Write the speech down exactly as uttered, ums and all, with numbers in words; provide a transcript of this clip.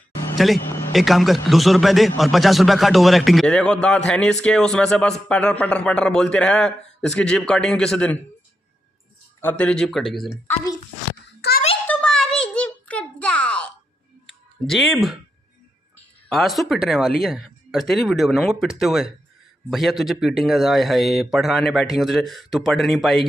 चले एक काम कर, दो सौ रुपए दे और पचास रुपए काट ओवर एक्टिंग। ये देखो दांत है नहीं इसके, उसमें से बस पटर पटर पटर बोलते रहे। इसकी जीभ काटेंगे किसी दिन, अब तेरी जीभ कटेगी किसी दिन। अभी कभी तुम्हारी जीभ कट जाए। जीभ आज तो पिटने वाली है और तेरी वीडियो बनाऊंगा पिटते हुए। भैया तुझे पीटेंगे जाए है, पढ़ाने बैठेंगे तुझे, तू पढ़ नहीं पाएगी।